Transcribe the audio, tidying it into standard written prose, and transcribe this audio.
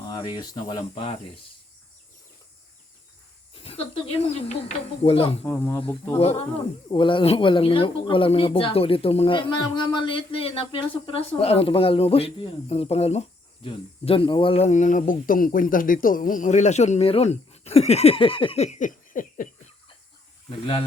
Mga Rios na walang pares. Katong imong gibugto-bugto. Walang. Oh, mga bugto. Walang nangabugto dito mga May mga maliit-liit na piraso-piraso. Ano to pangalan mo, boss? Pwede yan. Ano to pangalan mo? John. John, oh, walang nangabugtong kwintas dito. Ang relasyon meron. Naglala.